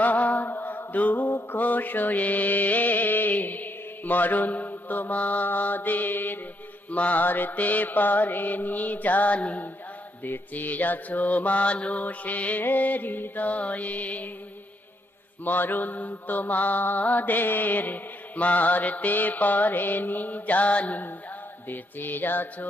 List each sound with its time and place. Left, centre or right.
0.0 s mantra: left
15.4 s mantra: left
21.6 s music: left